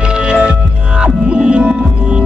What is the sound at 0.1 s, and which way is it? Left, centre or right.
Music, centre.